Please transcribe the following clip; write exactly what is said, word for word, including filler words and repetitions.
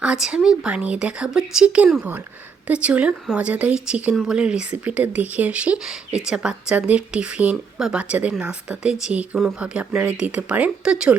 আজ আমি বানিয়ে দেখাবো চিকেন বল। তো চলুন মজাদার এই চিকেন বলের রেসিপিটা দেখে আসি। ইচ্ছা বাচ্চাদের টিফিন বা বাচ্চাদের নাস্তাতে যে কোনোভাবে আপনারা দিতে পারেন। তো চলুন।